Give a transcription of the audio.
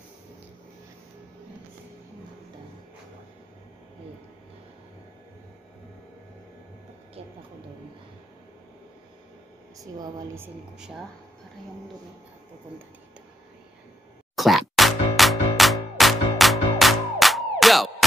Yung hagdan. Ayan. Paakyat ako doon. Kasi wawalisin ko siya para yung dumi na pupunta dito. Ayan. Clap. Go.